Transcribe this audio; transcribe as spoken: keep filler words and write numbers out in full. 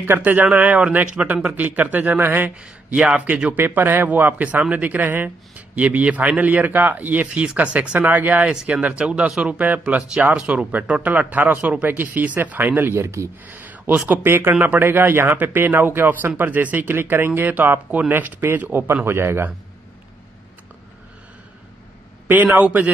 करते जाना है और नेक्स्ट बटन पर क्लिक करते जाना है। ये आपके जो पेपर है वो आपके सामने दिख रहे हैं। ये भी ये फाइनल ईयर का ये फीस का सेक्शन आ गया है। इसके अंदर चौदह सौ रुपये प्लस चार सौ रुपये, टोटल अट्ठारह सौ रुपये की फीस है फाइनल ईयर की, उसको पे करना पड़ेगा। यहाँ पे पे नाउ के ऑप्शन पर जैसे ही क्लिक करेंगे तो आपको next page open हो जाएगा। पे नाउ पे।